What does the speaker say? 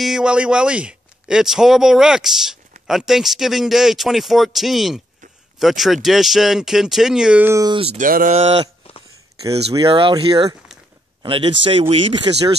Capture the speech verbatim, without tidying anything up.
Welly Welly. It's Horrible Rex on Thanksgiving Day twenty fourteen. The tradition continues. Da-da. Because we are out here. And I did say we because there's